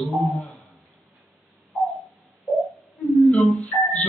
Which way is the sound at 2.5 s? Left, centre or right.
Centre.